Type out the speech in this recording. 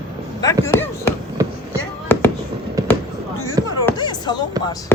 Bak görüyor musun? Gel. Düğün var orada ya, salon var.